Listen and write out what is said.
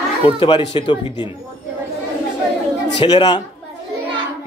করতে পারি সে তৌফিক দিন। ছেলেরা।